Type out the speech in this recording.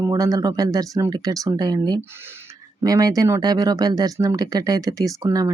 300 రూపాయల దర్శనం టికెట్స్ ఉంటాయండి. మేమైతే 150 రూపాయల దర్శనం టికెట్ అయితే తీసుకున్నామండి.